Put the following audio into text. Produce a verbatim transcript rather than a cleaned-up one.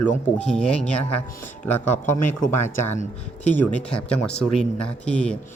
หลวงปู่เฮอย่างเงี้ยนะคะแล้วก็พ่อแม่ครูบาอาจารย์ที่อยู่ในแถบจังหวัดสุรินทร์นะที่